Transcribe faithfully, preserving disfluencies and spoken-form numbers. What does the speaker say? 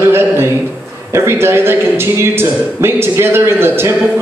who had need. Every day they continued to meet together in the temple.